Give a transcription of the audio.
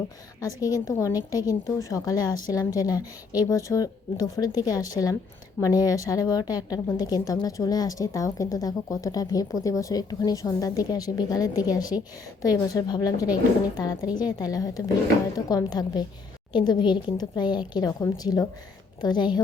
আজকে কিন্তু অনেকটা কিন্তু সকালে আসছিলাম যে না, এই বছর দুপুরের দিকে আসছিলাম, মানে 12:30 1টার মধ্যে কিন্তু আমরা চলে আসছি। তাও কিন্তু দেখো কতটা ভিড়। প্রতি বছর একটুখানি সন্ধ্যার দিকে আসি, বিকালের দিকে আসি। তো এবছর ভাবলাম যে না একটুখানি তাড়াতাড়ি যাই, তাহলে হয়তো ভিড়টা হয়তো কম থাকবে, কিন্তু ভিড় কিন্তু প্রায় একই রকম ছিল। তো যাই হোক।